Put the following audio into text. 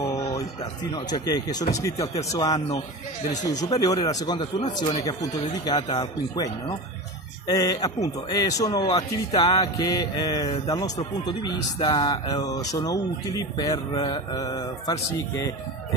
Cioè che sono iscritti al terzo anno dell'istituto superiore, la seconda turnazione che è appunto dedicata al quinquennio, no? Appunto, sono attività che dal nostro punto di vista sono utili per far sì che